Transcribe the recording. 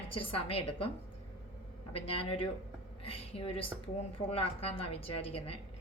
ഇച്ചിരി സമയമെടുക്കും. അപ്പം ഞാനൊരു ഈ ഒരു സ്പൂൺ ഫുള്ളാക്കാമെന്നാണ് വിചാരിക്കുന്നത്.